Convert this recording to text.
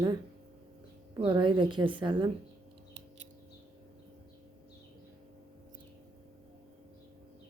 Bu arayı da keselim.